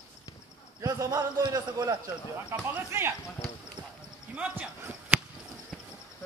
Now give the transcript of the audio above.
Ya zamanında oynasa gol atacağız ya. Lan kapalısın ya. Kime atacaksın?